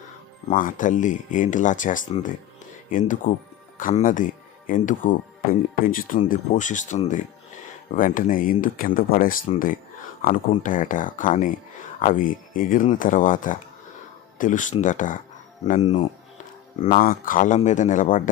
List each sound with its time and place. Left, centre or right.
0.5 s speech: left